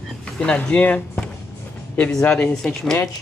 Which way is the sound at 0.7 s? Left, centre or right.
Left.